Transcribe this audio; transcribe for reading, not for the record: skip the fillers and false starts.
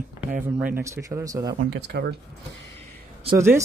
I have them right next to each other, so that one gets covered. So this